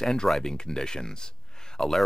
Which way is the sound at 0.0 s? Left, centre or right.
Centre.